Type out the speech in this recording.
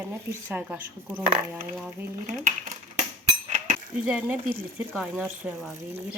Bir çay qaşığı quru maya əlavə eləyirəm. Üzərinə 1 litr qaynar su əlavə eləyirəm.